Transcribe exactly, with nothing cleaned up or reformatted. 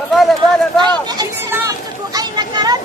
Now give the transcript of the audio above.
لا لا لا. أين إنسانيتك وأين كرامتك؟